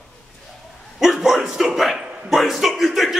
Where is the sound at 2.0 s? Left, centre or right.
Right.